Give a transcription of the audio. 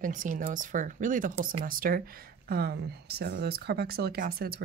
Been seeing those for really the whole semester. So those carboxylic acids, we're